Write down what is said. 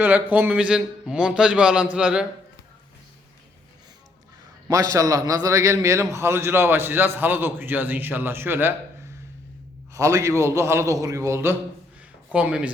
Şöyle kombimizin montaj bağlantıları. Maşallah, nazara gelmeyelim, halıcılığa başlayacağız. Halı dokuyacağız inşallah. Şöyle halı gibi oldu, halı dokur gibi oldu kombimiz.